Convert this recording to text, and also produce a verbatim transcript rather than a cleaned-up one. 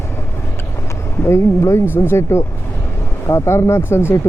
Mind blowing sunset, Khatarnak sunset.